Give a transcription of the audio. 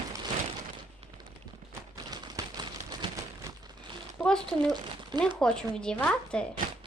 Просто не хочу вдівати.